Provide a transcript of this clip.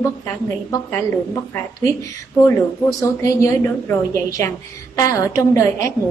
Bất khả nghị, bất khả lượng, bất khả thuyết, vô lượng vô số thế giới, rồi dạy rằng: ta ở trong đời ác ngũ.